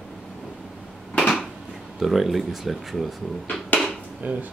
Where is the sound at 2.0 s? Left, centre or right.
Centre.